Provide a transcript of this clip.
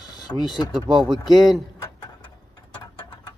Reset the bulb again.